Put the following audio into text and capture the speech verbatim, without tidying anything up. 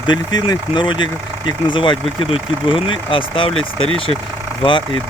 Дельфіни, в народі їх називають, викидують ті двигуни, а ставлять старіші два і